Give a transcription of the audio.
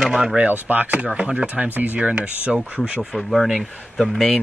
Them on rails. Boxes are 100 times easier and they're so crucial for learning the main